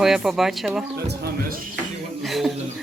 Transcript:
Я побачила? That's hummus. She went and rolled in.